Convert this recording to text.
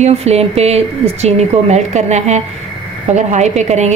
Medium flame पे इस चीनी को मेल्ट करना है। अगर हाई पे करेंगे।